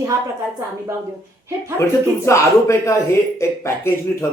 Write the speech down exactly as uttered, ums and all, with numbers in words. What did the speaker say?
हा प्रकारचा हमीभाव देऊन हे फार चुकीचं म्हणजे तुमचा आरोप आहे का हे एक पॅकेजनी ठरलं?